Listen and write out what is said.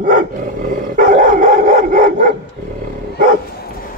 (no speech)